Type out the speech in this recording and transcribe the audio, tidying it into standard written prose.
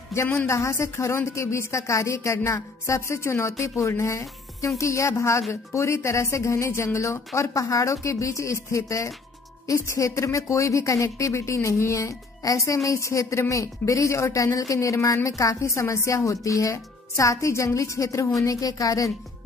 जमुनदाहा से खरौंध के बीच का कार्य करना सबसे चुनौतीपूर्ण है, क्योंकि यह भाग पूरी तरह से घने जंगलों और पहाड़ों के बीच स्थित है। इस क्षेत्र में कोई भी कनेक्टिविटी नहीं है। ऐसे में इस क्षेत्र में ब्रिज और टनल के निर्माण में काफी समस्या होती है। साथ ही जंगली क्षेत्र होने के कारण।